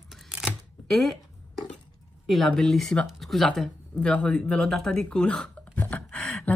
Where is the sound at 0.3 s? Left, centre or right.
Centre.